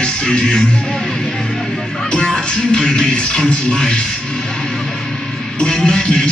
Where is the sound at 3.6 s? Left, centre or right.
Centre.